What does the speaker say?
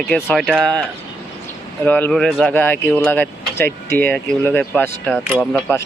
থেকে 6টা রয়্যাল বোর্ডের জায়গায় কেউ লাগায় 4টে, কেউ লাগায় 5টা। তো আমরা 5টা।